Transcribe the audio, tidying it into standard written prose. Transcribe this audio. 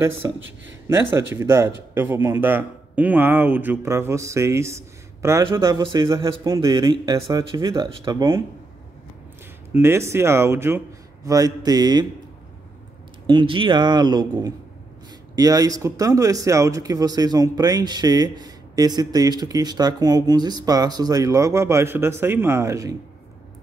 Interessante. Nessa atividade, eu vou mandar um áudio para vocês, para ajudar vocês a responderem essa atividade, tá bom? Nesse áudio vai ter um diálogo. E aí, escutando esse áudio, que vocês vão preencher esse texto que está com alguns espaços aí logo abaixo dessa imagem.